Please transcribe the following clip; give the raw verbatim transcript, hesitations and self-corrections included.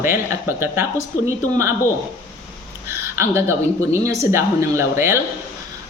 At pagkatapos po nitong maabo, ang gagawin po ninyo sa dahon ng laurel,